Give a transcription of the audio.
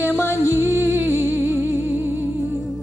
Манил.